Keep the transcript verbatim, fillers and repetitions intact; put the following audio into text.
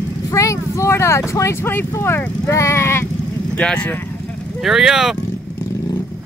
Frank, Florida, twenty twenty-four. Bah. Gotcha. Here we go.